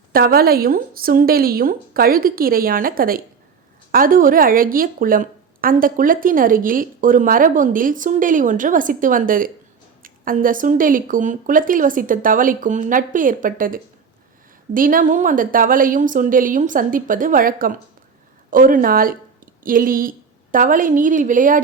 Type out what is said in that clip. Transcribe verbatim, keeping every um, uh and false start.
தவளையும் சுண்டெலியும் கழுகுக்கு இரையான கதை. அது ஒரு அழகிய குளம். அந்த குளத்தின் அருகில் ஒரு மரபொந்தில் சுண்டெலி ஒன்று வசித்து வந்தது. அந்த சுண்டெலிக்கும் குளத்தில் வசித்த தவளைக்கும் நட்பு ஏற்பட்டது. தினமும் அந்த தவளையும் சுண்டெலியும் சந்திப்பது வழக்கம். ஒரு நாள் எலி தவளை நீரில் விளையாடி.